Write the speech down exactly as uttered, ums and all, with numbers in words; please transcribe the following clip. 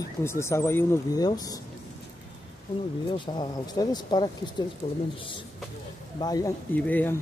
Pues les hago ahí unos videos, unos videos a ustedes para que ustedes por lo menos vayan y vean.